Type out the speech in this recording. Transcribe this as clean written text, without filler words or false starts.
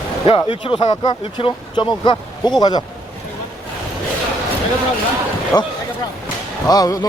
야, 1kg 사갈까? 1kg? 쪄먹을까? 보고 가자. 어? 아, no.